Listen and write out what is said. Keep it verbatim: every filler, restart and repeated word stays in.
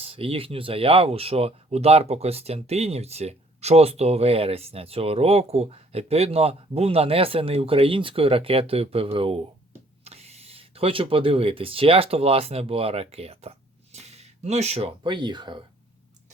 Їхню заяву, що удар по Костянтинівці шостого вересня цього року, відповідно, був нанесений українською ракетою П В О. Хочу подивитись, чия ж то, власне, була ракета. Ну що, поїхали.